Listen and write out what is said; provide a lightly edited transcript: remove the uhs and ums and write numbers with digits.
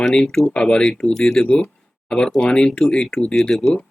1 into আবার এই 2 দিয়ে দেবো, আবার 1 ইন্টু এই 2 দিয়ে দেবো।